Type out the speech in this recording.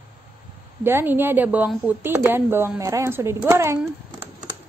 Dan ini ada bawang putih dan bawang merah yang sudah digoreng.